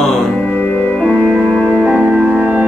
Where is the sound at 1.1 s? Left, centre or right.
Centre.